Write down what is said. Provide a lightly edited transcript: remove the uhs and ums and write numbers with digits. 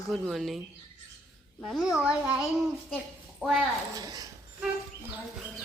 Good morning. Mummy, ઓય.